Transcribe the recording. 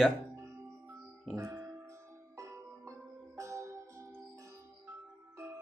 Ya.